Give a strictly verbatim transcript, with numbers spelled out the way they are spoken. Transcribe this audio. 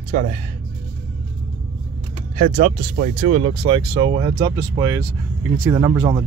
It's got a heads-up display too, it looks like. So heads-up displays, you can see the numbers on the